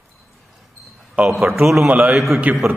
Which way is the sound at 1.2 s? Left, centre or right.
Right.